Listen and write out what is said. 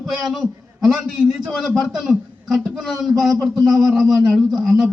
పోయాను, అలాంటి నీచమైన భర్తను కట్టుకున్నానని బాధపడుతున్నావా రామా అని అడుగుతా అన్నప్పుడు.